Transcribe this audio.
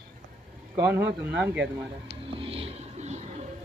कौन हो तुम, नाम क्या है तुम्हारा?